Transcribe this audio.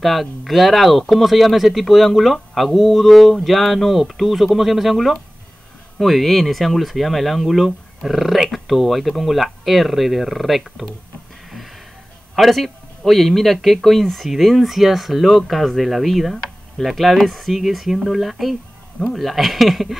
Grados. ¿Cómo se llama ese tipo de ángulo? Agudo, llano, obtuso. ¿Cómo se llama ese ángulo? Muy bien, ese ángulo se llama el ángulo recto. Ahí te pongo la R de recto. Ahora sí, oye, y mira qué coincidencias locas de la vida. La clave sigue siendo la E, ¿no? La E.